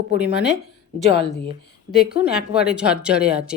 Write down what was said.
পরিমাণে জল দিয়ে। দেখুন একবারে ঝরঝরে আছে।